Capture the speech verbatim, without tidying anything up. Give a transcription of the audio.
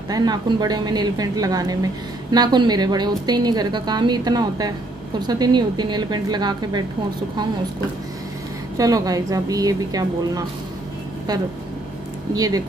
है नाखून बड़े में नेल पेंट लगाने में। नाखून मेरे बड़े होते ही नहीं, घर का काम ही इतना होता है, फुर्सत ही नहीं होती नेल पेंट लगा के बैठूँ और सुखाऊँ उसको। चलो गाइज अभी ये भी क्या बोलना, पर ये देखो।